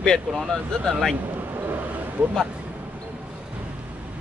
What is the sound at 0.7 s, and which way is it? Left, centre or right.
Speech, centre.